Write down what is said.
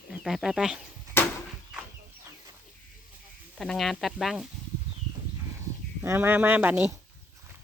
ไปไปไป พนักงานตัดบัง มามามาบัดนี้